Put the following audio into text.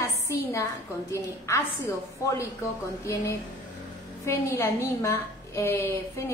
Niacina, contiene ácido fólico, contiene fenilalanina.